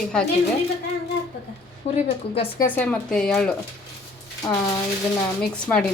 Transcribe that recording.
ಹಾಕಿದೆ. ಹುರಿಬೇಕು ಗಸಗಸೆ ಮತ್ತು ಎಳ್ಳು. ಇದನ್ನು ಮಿಕ್ಸ್ ಮಾಡಿ.